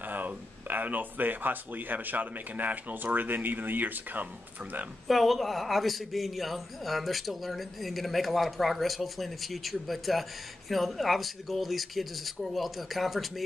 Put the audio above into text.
I don't know if they possibly have a shot at making nationals or then even the years to come from them. Well, obviously being young, they're still learning and going to make a lot of progress hopefully in the future. But, you know, obviously the goal of these kids is to score well at the conference meet.